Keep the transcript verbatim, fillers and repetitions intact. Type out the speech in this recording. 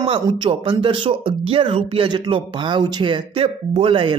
ઊંચો પંદરસો અગિયાર રૂપિયા જેટલો ભાવ છે તે બોલાયેલો.